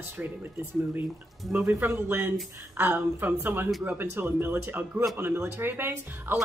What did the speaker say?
Frustrated with this movie, moving from the lens from someone who grew up on a military base.